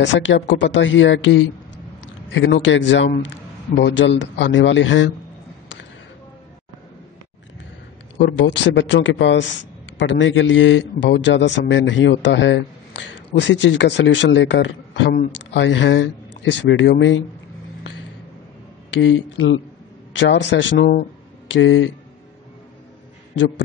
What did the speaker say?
जैसा कि आपको पता ही है कि इग्नू के एग्ज़ाम बहुत जल्द आने वाले हैं और बहुत से बच्चों के पास पढ़ने के लिए बहुत ज़्यादा समय नहीं होता है। उसी चीज़ का सलूशन लेकर हम आए हैं इस वीडियो में कि 4 सेशनों के जो।